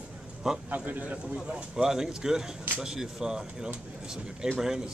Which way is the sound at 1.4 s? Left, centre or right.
Centre.